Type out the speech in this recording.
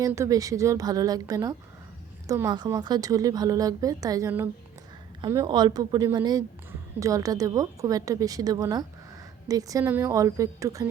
কিন্তু বেশি ঝোল ভালো লাগবে না, তো মাখা মাখা ঝোলই ভালো লাগবে, তাই জন্য আমি অল্প পরিমাণে জলটা দেবো, খুব একটা বেশি দেবো না। দেখছেন আমি অল্প একটুখানি।